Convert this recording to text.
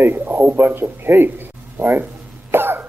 A whole bunch of cakes, right?